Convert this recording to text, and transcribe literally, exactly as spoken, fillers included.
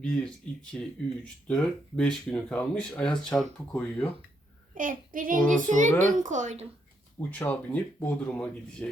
bir, iki, üç, dört, beş günü kalmış. Ayaz çarpı koyuyor. Evet, birincisini sonra- dün koydum. Uçağa binip Bodrum'a gidecek.